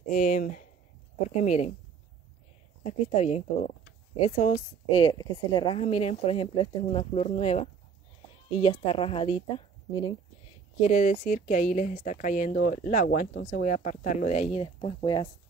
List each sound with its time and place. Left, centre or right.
0.1 s a woman's voice: left
2.8 s a woman's voice: left
10.9 s speech: left